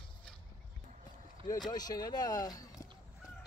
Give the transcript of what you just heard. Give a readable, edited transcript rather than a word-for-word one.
بیا جای شنله.